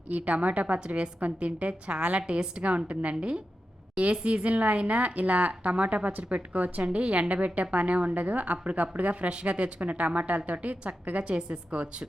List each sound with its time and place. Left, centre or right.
0.1 s a woman's voice: right
9.3 s a woman's voice: right
11.2 s a woman's voice: right